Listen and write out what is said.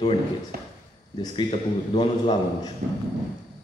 Tourniquet, descrita por Donald Lalonde.